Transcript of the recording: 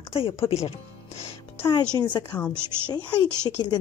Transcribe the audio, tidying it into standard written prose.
Da yapabilirim. Bu tercihinize kalmış bir şey. Her iki şekilde.